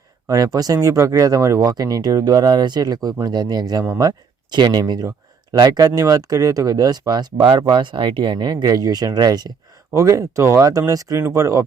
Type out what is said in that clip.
અને પસંદગી પ્રક્રિયા તમારી walk in interview દ્વારા રહેશે, એટલે કોઈ પણ જાતની એક્ઝામ આમાં છે નહીં મિત્રો. લાયકાતની વાત કરીએ તો કે 10 pass, 12 pass, ITI અને ગ્રેજ્યુએશન રહેશે. ઓકે, તો આ તમને સ્ક્રીન ઉપર.